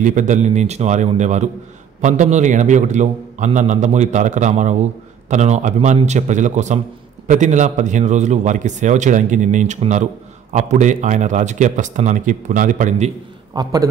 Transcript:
ఢిల్లీ పెద్దలు నిర్ణయించిన వారే ఉండేవారు. 1981లో అన్న నందమూరి తారక రామారావు తనను అభిమానించే ప్రజల కోసం ప్రతి నెల 15 రోజులు వారికి సేవ చేయడానికి నిర్ణయించుకున్నారు. అప్పుడే ఆయన రాజకీయ ప్రస్థానానికి పునాది పడింది. అప్పటి